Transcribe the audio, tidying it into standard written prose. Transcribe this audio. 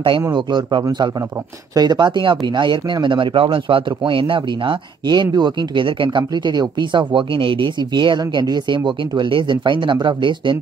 Time and ஒர்க்கில் ஒரு problem solve பண்ண போகிறோம். ஸோ இதை பார்த்தீங்க அப்படின்னா ஏற்கனவே நம்ம இந்த மாதிரி ப்ராப்ளம்ஸ் பார்த்துருப்போம். என்ன அப்படின்னா A and B working together can complete a piece of work in 8 days. If A alone can do same work in 12 days, then find the number of days then.